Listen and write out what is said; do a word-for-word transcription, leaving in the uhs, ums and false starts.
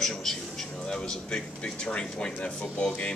Was huge. You know, that was a big, big turning point in that football game.